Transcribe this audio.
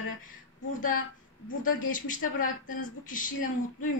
Burada geçmişte bıraktığınız bu kişiyle mutluyum.